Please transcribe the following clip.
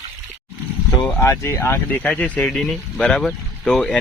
તો આ જે આંખ દેખાય છે શેરડીની, બરાબર? તો.